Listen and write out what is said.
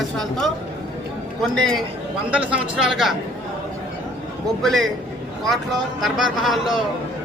కొన్ని వందల సంవత్సరాలుగా బొబ్బిలి కోటలో దర్బార్ మహల్లో.